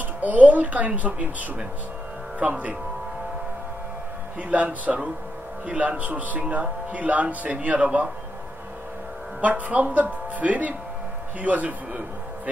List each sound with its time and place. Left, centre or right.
0.2 s speech: right
2.3 s speech: right
4.4 s speech: right
9.4 s speech: right